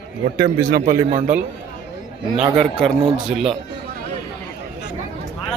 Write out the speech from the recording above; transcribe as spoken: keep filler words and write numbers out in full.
వట్టెం, బిజినపల్లి మండల్, నాగర్ కర్నూలు జిల్లా.